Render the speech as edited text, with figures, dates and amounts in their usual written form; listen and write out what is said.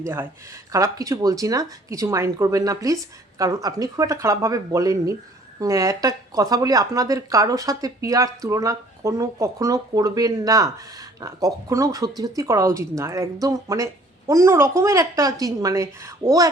হয়। খারাপ কিছু বলছি না, কিছু মাইন্ড করবেন না প্লিজ, কারণ আপনি খুব একটা খারাপভাবে বলেননি। একটা কথা বলি, আপনাদের কারোর সাথে পিয়ার তুলনা কখনো করবেন না, কখনো সত্যি সত্যি করা উচিত না। একদম মানে অন্য রকমের একটা মানে ও।